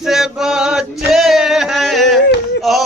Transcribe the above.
से बच्चे हैं।